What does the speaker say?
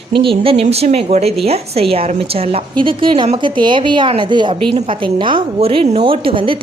நீங்கள் இந்த நிமிஷமே கூட இதைய செய்ய ஆரம்பிச்சிடலாம். இதுக்கு நமக்கு தேவையானது அப்படின்னு பார்த்தீங்கன்னா ஒரு நோட்டு வந்து.